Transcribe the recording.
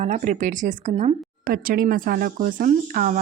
Prepare చేసుకుందాం. పచ్చడి మసాలా కోసం ఆవాలు.